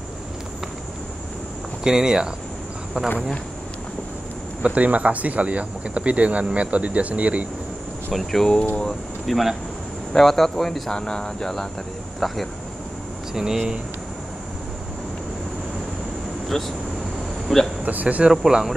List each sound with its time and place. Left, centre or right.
1.9 s speech: centre
4.6 s speech: right
8.1 s speech: centre
12.2 s speech: centre
13.3 s speech: centre
16.4 s speech: centre
18.0 s speech: right
18.3 s speech: centre